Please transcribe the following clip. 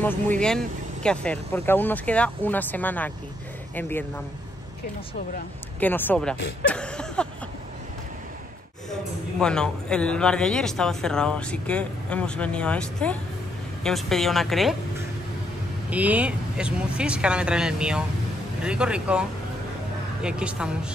Muy bien qué hacer, porque aún nos queda una semana aquí en Vietnam. Que nos sobra. Que nos sobra. Bueno, el bar de ayer estaba cerrado, así que hemos venido a este y hemos pedido una crepe y smoothies, que ahora me traen el mío. Rico, rico. Y aquí estamos.